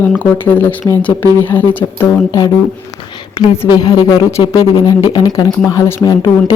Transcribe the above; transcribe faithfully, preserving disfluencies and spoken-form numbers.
అనుకోవట్లేదు లక్ష్మి అని చెప్పి విహారీ చెప్తూ ఉంటాడు. ప్లీజ్ విహారీ గారు, చెప్పేది వినండి అని కనక మహాలక్ష్మి అంటూ ఉంటే.